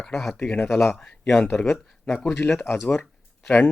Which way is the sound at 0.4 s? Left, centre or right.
Left.